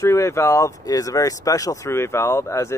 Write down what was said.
Three-way valve is a very special three-way valve as